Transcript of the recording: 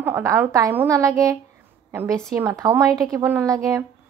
আৰু টাইমো নালাগে, বেছি মাথাও মাৰি থাকিব নালাগে।